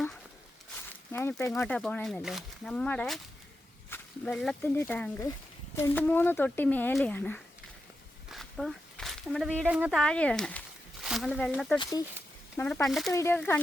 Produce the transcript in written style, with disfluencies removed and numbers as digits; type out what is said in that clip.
ഞാനിപ്പോൾ എങ്ങോട്ടാണ് പോണേന്നല്ലേ, നമ്മുടെ വെള്ളത്തിന്റെ ടാങ്ക് 2-3 തൊട്ടി മേലെയാണ്. അപ്പോൾ നമ്മുടെ വീടങ്ങ് താഴെയാണ്. നമ്മൾ വെള്ളത്തൊട്ടി നമ്മുടെ പണ്ടത്തെ വീഡിയോ ഒക്കെ.